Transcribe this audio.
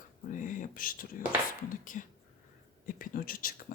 Buraya yapıştırıyoruz bunu ki ipin ucu çıkmasın.